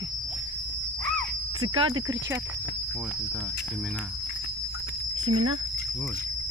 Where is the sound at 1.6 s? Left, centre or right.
Centre.